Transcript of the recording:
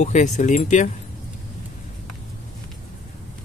Se limpia.